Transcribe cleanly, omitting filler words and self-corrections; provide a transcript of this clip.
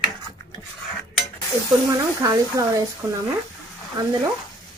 ఇప్పుడు మనం కాలీఫ్లవర్ వేసుకున్నాము. అందులో